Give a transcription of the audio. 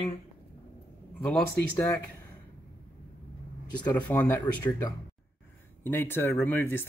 Velocity stack, just got to find that restrictor. You need to remove this.